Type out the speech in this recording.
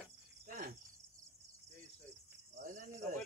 कहाँ? होइन नि।